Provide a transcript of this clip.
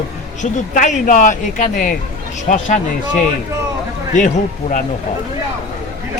শুধু তাই নয়, এখানে শ্মশানে সেই দেহ পোড়ানো হয়।